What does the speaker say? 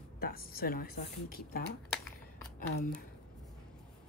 That's so nice, so I can keep that.